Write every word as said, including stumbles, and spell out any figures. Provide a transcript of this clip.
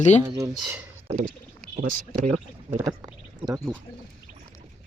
দিয়ে। হ্যাঁ, জ্বলছে। বাস, এটা হয়ে গেল। এটা এটা ব্লু।